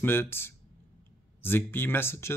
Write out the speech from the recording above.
Mit Zigbee-Messages.